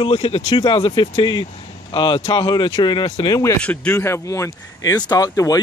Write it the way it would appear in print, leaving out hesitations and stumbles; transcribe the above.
Look at the 2015 Tahoe that you're interested in. We actually do have one in stock. The way